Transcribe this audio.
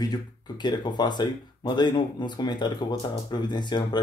Vídeo que eu queira que eu faça aí, manda aí nos comentários que eu vou estar providenciando pra